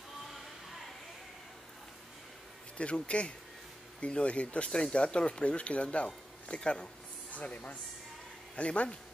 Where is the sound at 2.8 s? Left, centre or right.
Left.